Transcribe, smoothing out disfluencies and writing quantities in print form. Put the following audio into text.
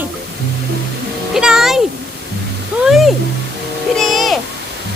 พี่นาย เฮ้ย พี่ดี